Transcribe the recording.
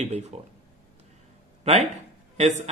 3 by 4, right? Yes.